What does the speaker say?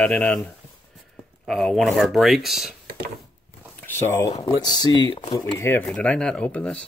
Got in on one of our breaks. So let's see what we have here. Did I not open this?